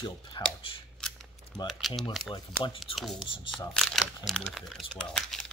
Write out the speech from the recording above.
Steel pouch, but it came with like a bunch of tools and stuff that came with it as well.